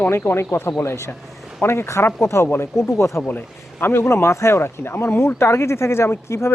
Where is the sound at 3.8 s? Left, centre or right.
Left.